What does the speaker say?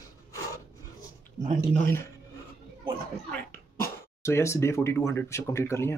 99, 100। So yes, day 4200 pushup complete कर लिए हैं।